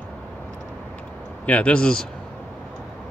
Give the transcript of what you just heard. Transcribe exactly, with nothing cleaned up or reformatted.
Yeah, this is.